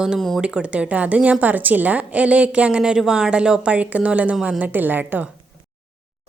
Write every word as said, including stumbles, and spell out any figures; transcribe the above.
ഒന്ന് മൂടിക്കൊടുത്തു കേട്ടോ. അത് ഞാൻ പറിച്ചില്ല. ഇലയൊക്കെ അങ്ങനെ ഒരു വാടലോ പഴുക്കുന്ന പോലൊന്നും വന്നിട്ടില്ല കേട്ടോ.